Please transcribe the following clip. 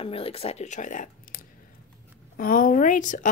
I'm really excited to try that. All right.